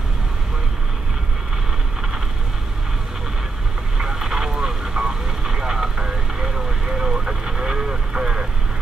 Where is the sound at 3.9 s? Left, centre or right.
Centre.